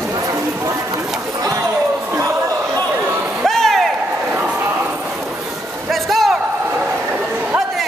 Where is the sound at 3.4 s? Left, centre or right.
Centre.